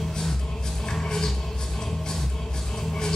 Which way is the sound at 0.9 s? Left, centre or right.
Centre.